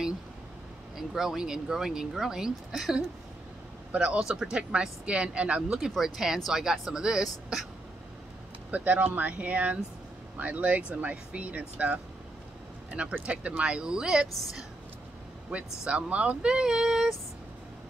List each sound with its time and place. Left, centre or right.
0.9 s speech: centre
5.9 s speech: centre
8.7 s speech: right
13.1 s speech: centre
15.8 s speech: centre